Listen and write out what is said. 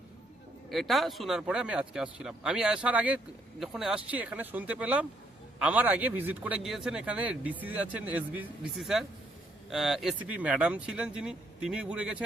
এটা শোনার পরে আমি আজকে আসছিলাম। আমি আসার আগে যখন আসছি এখানে শুনতে পেলাম, আমার আগে ভিজিট করে গিয়েছেন এখানে ডিসি আছেন, SB DC sir, ACP madam ছিলেন যিনি, তিনি ঘুরে গেছেন।